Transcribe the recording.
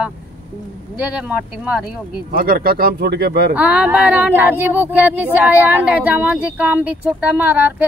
डेरे माटी मारी होगी जी। हाँ, घर का काम छोड़ के बाहर। हाँ, बाहर आंडा जी, भूखे तिसे आए आंडे जावा जी, काम भी छूटा मारा। फिर।